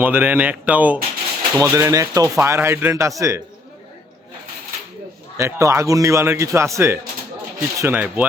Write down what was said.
তোমাদের এনে একটাও ফায়ার হাইড্রেন্ট আছে? একটাও আগুন নিবানোর কিছু আছে? কিচ্ছু নাই।